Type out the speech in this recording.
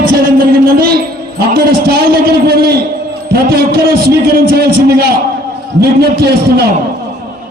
చేయడం జరిగిందండి. అక్కడ స్టాల్ దగ్గరికి వెళ్ళి ప్రతి ఒక్కరూ స్వీకరించవలసిందిగా విజ్ఞప్తి చేస్తున్నాం.